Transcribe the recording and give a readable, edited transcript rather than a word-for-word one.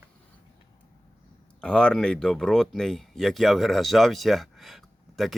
Гарний, добротний, як я виражався, такий.